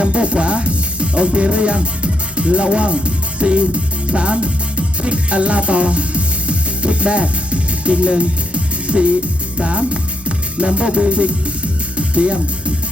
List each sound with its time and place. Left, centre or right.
0.0 s music: right